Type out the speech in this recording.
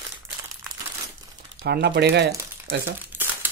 फाड़ना पड़ेगा ऐसा।